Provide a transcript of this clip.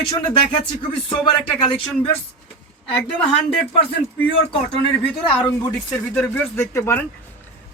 কালেকশনটা দেখাচ্ছি, খুবই সোবার একটা কালেকশন ভিউয়ার্স, একদম 100% পিওর কটনের ভিতরে, আরং বুটিক্সের ভিতরে ভিউয়ার্স দেখতে পারেন।